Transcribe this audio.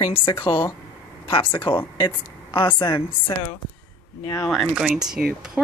Creamsicle popsicle. It's awesome. So now I'm going to pour